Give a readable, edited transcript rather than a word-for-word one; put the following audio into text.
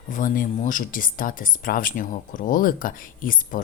Вони можуть дістати справжнього кролика із